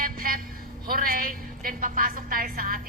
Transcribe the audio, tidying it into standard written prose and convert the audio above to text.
Hep, hep, hooray. Then papasok tayo sa ating